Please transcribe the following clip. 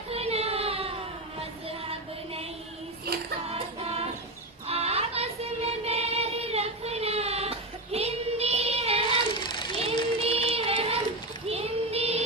रखना मजहब नहीं सिखाता, आपस में बैर रखना। हिंदी है हम, हिंदी है हम, हिंदी।